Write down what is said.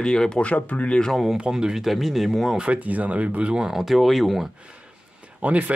Irréprochable, plus les gens vont prendre de vitamines et moins en fait ils en avaient besoin, en théorie au moins. En effet.